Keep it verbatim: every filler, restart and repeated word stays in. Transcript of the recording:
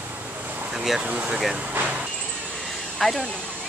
And we have to do this again. I don't know.